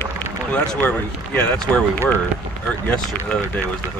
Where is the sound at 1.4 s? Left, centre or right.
Centre.